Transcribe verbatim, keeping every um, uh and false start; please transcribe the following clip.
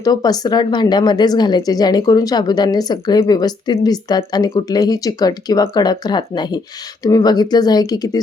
तो पसरट भांड्यामध्येच घालायचे, जेणेकरून साबुदाणे सगळे व्यवस्थित भिजतात आणि कुठलेही चिकट किंवा कडक राहत नाही. तुम्ही बघितलंच आहे की किती.